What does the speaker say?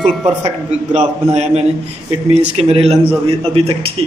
बिल्कुल perfect graph बनाया मैंने। It means कि मेरे लंग्स अभी तक ठीक।